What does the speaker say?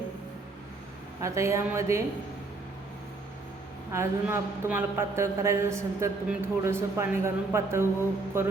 आता ह्यामध्ये अजून तुम्हाला पातळ करायचं असेल तर तुम्ही थोडंसं पाणी घालून पातळ करू.